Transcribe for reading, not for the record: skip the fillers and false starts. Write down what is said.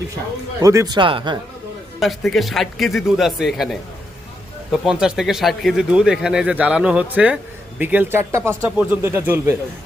প্রদীপ শাহ। হ্যাঁ, 50 থেকে 60 কেজি দুধ আছে এখানে। তো 50 থেকে 60 কেজি দুধ এখানে যে জ্বালানো হচ্ছে, বিকেল 4টা 5টা পর্যন্ত এটা জ্বলবে।